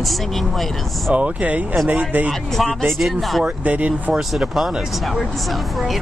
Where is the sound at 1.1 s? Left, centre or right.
Centre.